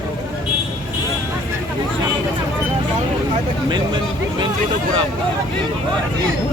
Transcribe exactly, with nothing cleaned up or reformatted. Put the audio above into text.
Main main main রোডে ঘোরাবো।